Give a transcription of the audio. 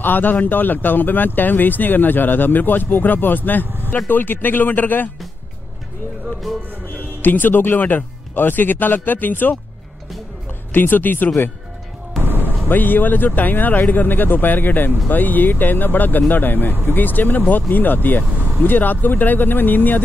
आधा घंटा और लगता है वहाँ पे, मैं टाइम वेस्ट नहीं करना चाह रहा था। मेरे को आज पोखरा पहुँचना है। टोल कितने किलोमीटर का है? 302 किलोमीटर। और इसके कितना लगता है? 330 रुपये। भाई ये वाला जो टाइम है ना राइड करने का, दोपहर के टाइम, भाई ये टाइम ना बड़ा गंदा टाइम है, क्योंकि इस टाइम में ना बहुत नींद आती है। मुझे रात को भी ड्राइव करने में नींद नहीं आती।